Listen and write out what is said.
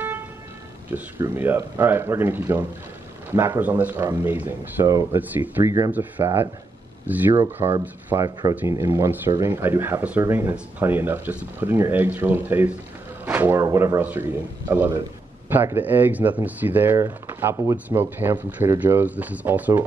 Just screwed me up. All right, we're gonna keep going. Macros on this are amazing. So let's see, 3 grams of fat, 0 carbs, 5 protein in one serving. I do half a serving and it's plenty enough just to put in your eggs for a little taste or whatever else you're eating. I love it. Packet of eggs, nothing to see there. Applewood smoked ham from Trader Joe's. This is also